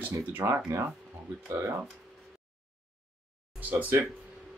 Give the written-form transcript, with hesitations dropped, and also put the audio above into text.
Just need the drive now. I'll whip that out. So that's it.